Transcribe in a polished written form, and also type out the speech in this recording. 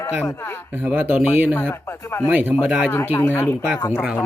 กันนะครับว่าตอนนี้นะครับไม่ธรรมดาจริงๆนะฮะลุงป้าของเรา